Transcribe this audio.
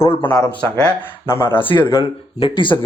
Troll பண்ண ஆரம்பிச்சிட்டாங்க நம்ம ரசிகர்கள், நெட்டிசன்கள்.